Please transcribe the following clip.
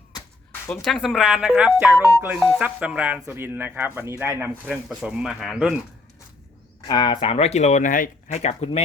ผมช่างสำราญนะครับ จากโรงกลึงทรัพย์สำราญสุรินทร์นะครับ วันนี้ได้นำเครื่องผสมอาหารรุ่น300 กิโลนะให้กับคุณแม่